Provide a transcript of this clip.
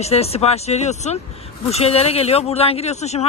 İşte sipariş veriyorsun. Bu şeylere geliyor. Buradan giriyorsun. Şimdi.